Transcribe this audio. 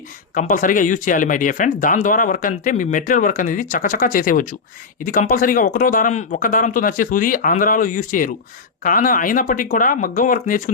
కంపల్సరీగా యూజ్ చేయాలి my dear friends. దాని ద్వారా వర్క్ అంటే మీ మెటీరియల్ వర్క్ అనేది చకచకా చేసేయవచ్చు. ఇది కంపల్సరీగా ఒక దారంతో నడిచే సూది ఆంధ్రాలో యూజ్ చేయరు. కానీ అయినప్పటికీ కూడా మగ్గం వర్క్ నేర్చుకునే.